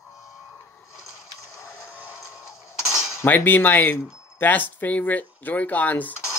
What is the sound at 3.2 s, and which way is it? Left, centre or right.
Speech, left.